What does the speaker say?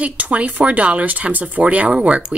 Take $24 times a 40-hour work week.